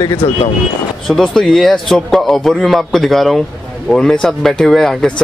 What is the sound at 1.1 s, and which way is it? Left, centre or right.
A man's voice, centre.